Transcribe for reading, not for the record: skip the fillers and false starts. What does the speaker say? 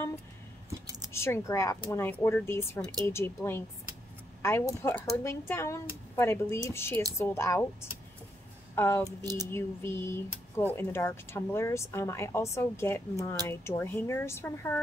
Shrink wrap when I ordered these from AJ Blanks. I will put her link down, but I believe she is sold out of the UV glow-in-the-dark tumblers. I also get my door hangers from her.